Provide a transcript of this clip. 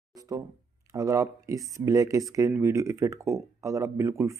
दोस्तों अगर आप इस black screen video effect को अगर आप बिल्कुल।